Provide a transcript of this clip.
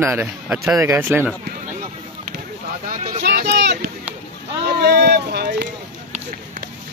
अरे अच्छा से कैच लेना।